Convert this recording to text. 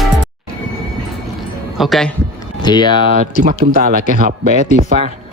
Ok, thì trước mắt chúng ta là cái hộp bé Tifa.